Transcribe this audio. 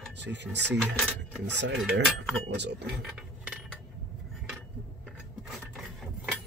So you can see inside of there, it was open.